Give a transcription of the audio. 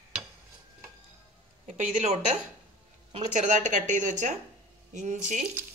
ഇപ്പോൾ ഇതിലോട്ട് നമ്മൾ ചെറുതായിട്ട് കട്ട് ചെയ്ത് വെച്ച ഇഞ്ചി,